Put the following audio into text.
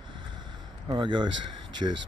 Alright guys, cheers.